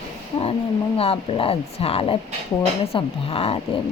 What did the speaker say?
आणि मग आपला झाला फोडणीचा भात.